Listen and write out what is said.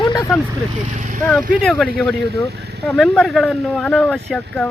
ಗೂಂಡ ಸಂಸ್ಕೃತಿ, PDOಗಳಿಗೆ ಹೊಡೆಯುವುದು, ಮೆಂಬರ್ಗಳನ್ನು ಅನಾವಶ್ಯಕ.